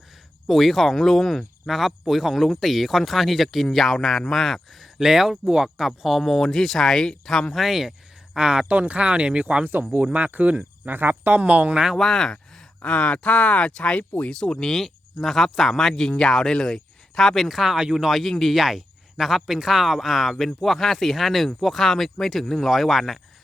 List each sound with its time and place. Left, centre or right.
0.4 s speech: centre
1.6 s speech: centre
4.9 s speech: centre
7.5 s speech: centre
8.4 s speech: right
8.8 s speech: right
10.1 s speech: right
10.6 s speech: right
11.3 s speech: right
11.9 s speech: centre
12.8 s speech: left; by 17.6 s centre
17.7 s speech: centre
18.1 s speech: centre
18.5 s speech: centre